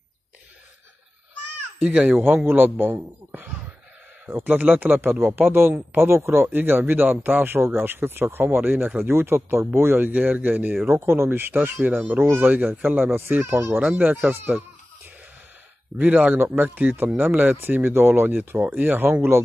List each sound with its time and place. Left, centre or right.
1.8 s speech: right
2.1 s speech: right
4.6 s speech: right
5.2 s speech: right
10.9 s speech: right
12.4 s speech: right
13.5 s speech: right
13.7 s speech: right
16.0 s speech: right